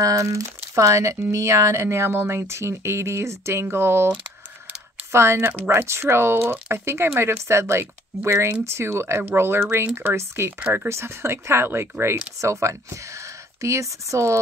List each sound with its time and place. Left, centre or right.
0.0 s speech: right
5.1 s speech: right